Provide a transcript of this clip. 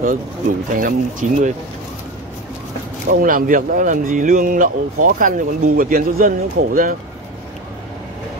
Đủ thành năm 90. Ông làm việc đã làm gì lương lậu khó khăn rồi còn bù vào tiền cho dân nó khổ ra.